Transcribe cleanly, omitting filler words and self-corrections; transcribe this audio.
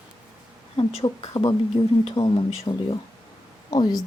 Hem çok kaba bir görüntü olmamış oluyor. O yüzden.